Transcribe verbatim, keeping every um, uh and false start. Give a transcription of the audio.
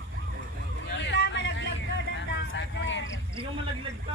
Hindi ka malaglag ka, dandan ka dyan. Hindi ka malaglag ka.